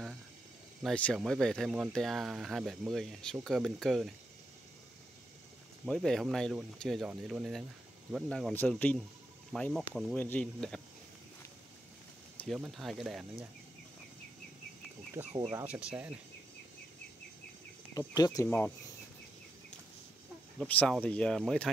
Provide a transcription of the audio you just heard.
Nay xưởng mới về thêm con TA270 số cơ bên cơ này. Mới về hôm nay luôn, chưa dọn gì luôn đây nhá. Vẫn đang còn sơn zin, máy móc còn nguyên zin đẹp. Thiếu mất hai cái đèn nữa nha. Cầu trước khô ráo sạch sẽ này. Lốp trước thì mòn, lốp sau thì mới thay.